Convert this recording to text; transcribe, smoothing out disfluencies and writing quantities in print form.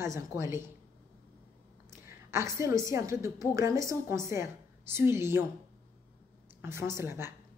Pas encore allé. Axel aussi est en train de programmer son concert sur Lyon, en France là-bas.